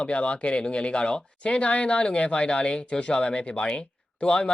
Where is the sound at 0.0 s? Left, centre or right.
Left.